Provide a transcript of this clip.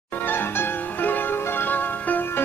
(no speech)